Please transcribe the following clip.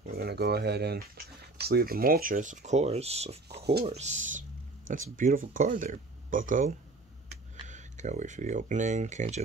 We're gonna go ahead and sleeve the Moltres, of course, of course. That's a beautiful card there, bucko. Gotta wait for the opening. Can't just.